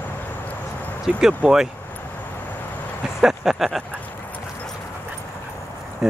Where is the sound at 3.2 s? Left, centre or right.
Centre.